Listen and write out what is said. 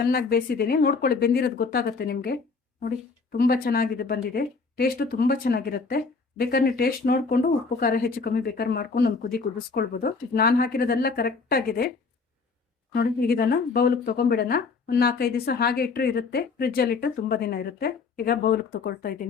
ಚೆನ್ನಾಗಿ ಬೇಯಿಸಿದ್ದೀನಿ. ನೋಡ್ಕೊಳ್ಳಿ, ಬೆಂದಿರೋದು ಗೊತ್ತಾಗುತ್ತೆ ನಿಮಗೆ. ನೋಡಿ, ತುಂಬ ಚೆನ್ನಾಗಿದೆ ಬಂದಿದೆ. ಟೇಸ್ಟು ತುಂಬ ಚೆನ್ನಾಗಿರುತ್ತೆ. ಬೇಕಾದ್ರೆ ನೀವು ಟೇಸ್ಟ್ ನೋಡಿಕೊಂಡು ಉಪ್ಪು ಖಾರ ಹೆಚ್ಚು ಕಮ್ಮಿ ಬೇಕಾದ್ರೆ ಮಾಡ್ಕೊಂಡು ಒಂದು ಕುದಿ ಕುದಿಸ್ಕೊಳ್ಬೋದು. ನಾನು ಹಾಕಿರೋದೆಲ್ಲ ಕರೆಕ್ಟಾಗಿದೆ ನೋಡಿ. ಈಗ ಇದನ್ನು ಬೌಲಿಗೆ ತೊಗೊಂಬಿಡೋಣ. ಒಂದು 4-5 ದಿವಸ ಹಾಗೆ ಇಟ್ಟರು ಇರುತ್ತೆ, ಫ್ರಿಜ್ಜಲ್ಲಿ ಇಟ್ಟರೆ ತುಂಬ ದಿನ ಇರುತ್ತೆ. ಈಗ ಬೌಲಿಗೆ ತೊಗೊಳ್ತಾ ಇದ್ದೀನಿ.